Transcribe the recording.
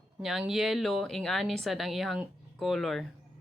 Nya ang yellow, ing-ani sad ang iyang color.